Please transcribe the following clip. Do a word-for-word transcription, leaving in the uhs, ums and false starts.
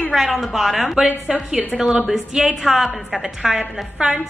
red on the bottom, but it's so cute. It's like a little bustier top, and it's got the tie up in the front.